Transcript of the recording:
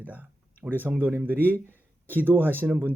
우리 성도님들이 기도하시는 분들.